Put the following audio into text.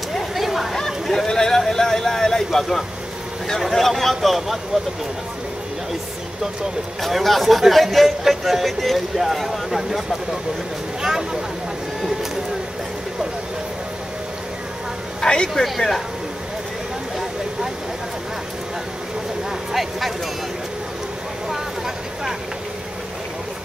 Ela yi do azɔn. Ela mu atɔ ma tu atɔ kele na si. Esi ŋutɔŋutɔ me. Kpete kpete kpete. Ayi gbegbe la.